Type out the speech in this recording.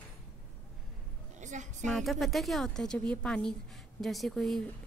माधव, पता क्या होता है जब ये पानी जैसे कोई।